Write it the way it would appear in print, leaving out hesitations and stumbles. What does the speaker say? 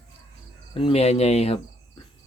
มันแม่ใหญ่ครับ